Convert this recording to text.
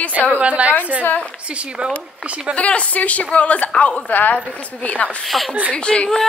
So everyone likes a sushi roll. Sushi roll. They're going to sushi roll us out of there because we've eaten that much fucking sushi.